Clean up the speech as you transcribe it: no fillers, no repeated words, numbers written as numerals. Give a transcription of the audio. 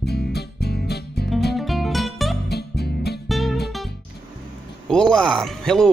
Olá, hello.